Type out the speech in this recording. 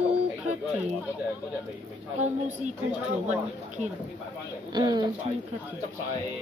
Catty almost equal to 1 kilo. 2 catty.